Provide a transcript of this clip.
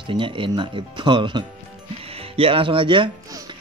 Pastinya enak epol. Ya, langsung aja.